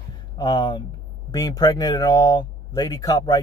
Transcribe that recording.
Being pregnant and all, lady cop right.